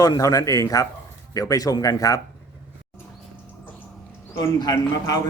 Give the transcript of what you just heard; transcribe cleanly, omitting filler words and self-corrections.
ต้นเท่านั้นเองครับ เดี๋ยวไปชมกันครับ ต้นพันธุ์มะพร้าว